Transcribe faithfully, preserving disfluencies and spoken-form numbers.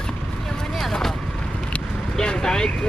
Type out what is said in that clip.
ยังไม่เนี่ยหรอ แย่งซ้าย